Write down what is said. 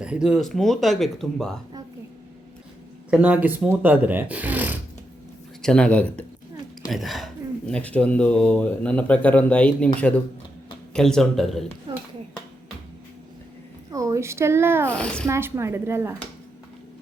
ಇದು ಸ್ಮೂತ್ ಆಗಬೇಕು ತುಂಬ. ಚೆನ್ನಾಗಿ ಸ್ಮೂತ್ ಆದರೆ ಚೆನ್ನಾಗಾಗುತ್ತೆ, ಆಯಿತಾ? ನೆಕ್ಸ್ಟ್ ಒಂದು ನನ್ನ ಪ್ರಕಾರ ಒಂದು 5 ನಿಮಿಷದ್ದು ಕೆಲಸ ಉಂಟು ಅದರಲ್ಲಿ. ಓಕೆ. ಓ, ಇಷ್ಟೆಲ್ಲ ಸ್ಮ್ಯಾಶ್ ಮಾಡಿದ್ರಲ್ಲ.